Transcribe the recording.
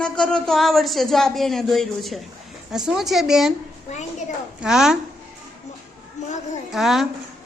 કરો તો આવડશે. જો આ બેને દોર્યું છે. આ શું છે બેન? વાંદરો. હા. મગર. હા.